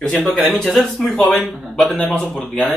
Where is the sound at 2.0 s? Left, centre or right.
Left.